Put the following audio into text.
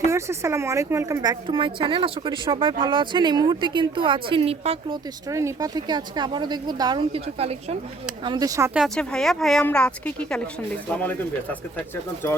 Viewers, আসসালামু আলাইকুম, welcome back to my channel. আশা করি সবাই ভালো আছেন। এই মুহূর্তে কিন্তু আছি নিপা ক্লথ স্টোরে। নিপা থেকে আজকে আবারও দেখব দারুণ কিছু কালেকশন। আমাদের সাথে আছে ভাইয়া। ভাইয়া, আমরা আজকে কি কালেকশন দেখব? আসসালামু আলাইকুম ভিউয়ার্স, আজকে থাকছে আপনার।